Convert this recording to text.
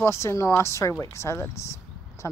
Lost in the last 3 weeks, so that's